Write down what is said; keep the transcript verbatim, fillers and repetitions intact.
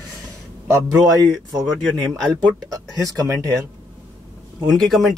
Bro, I forgot your name, I put his comment here. उनकी comment.